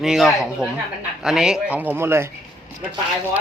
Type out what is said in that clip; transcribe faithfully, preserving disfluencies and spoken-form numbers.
นี่ก็ของผม อันนี้ของผมหมดเลย มันตายเพราะ